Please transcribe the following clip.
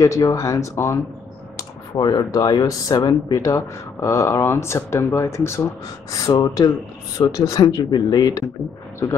Get your hands on for your the iOS 7 beta around September, I think so. So till then it will be late. So.